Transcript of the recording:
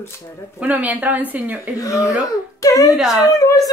Bueno, mientras os enseño el libro. ¡Qué chulo!